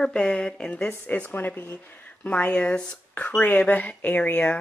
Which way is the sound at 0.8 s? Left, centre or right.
Left.